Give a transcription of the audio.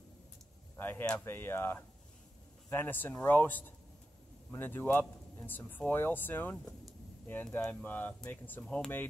I have a venison roast I'm going to do up in some foil soon, and I'm making some homemade